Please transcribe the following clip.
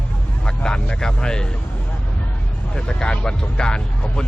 ผลักดันนะครับให้ เทศกาลวันสงกรานต์ของคน